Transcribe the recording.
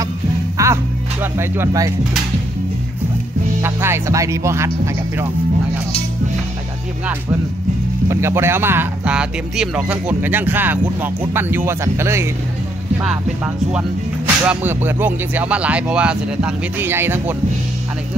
เอา จวดไป จวดไป ทักทายสบายดีพ่อหัดนะครับพี่น้องนะครับ แล้วก็ทีมงานเพิ่น เพิ่นก็บ่ได้เอามาเต็มทีมดอก ทั้งคนก็ยังคาขุดหมอกขุดมันอยู่ว่าซั่น ก็เลยมาเป็นบางส่วน แต่ว่ามื้อเปิดวงจึงสิเอามาหลาย เพราะว่าสิได้ตั้งเวทีใหญ่ทั้งคน อันนี้คื